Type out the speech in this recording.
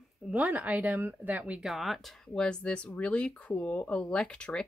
One item that we got was this really cool electric.